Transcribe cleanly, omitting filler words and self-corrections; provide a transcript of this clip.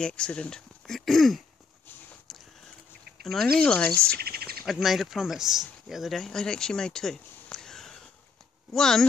Accident. And I realised I'd made a promise the other day. I'd actually made two. One,